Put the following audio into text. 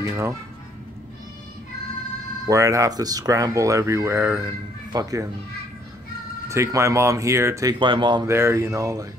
You know? Where I'd have to scramble everywhere and fucking take my mom here, take my mom there, you know, like.